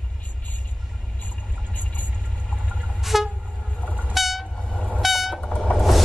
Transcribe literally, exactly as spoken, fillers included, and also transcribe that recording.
(no speech)